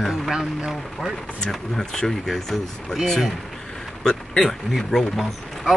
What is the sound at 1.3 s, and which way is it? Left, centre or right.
Speech, centre.